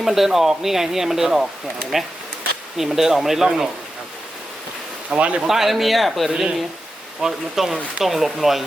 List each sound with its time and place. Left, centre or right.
0.0 s speech: centre
5.1 s speech: right
5.5 s speech: centre
6.3 s speech: centre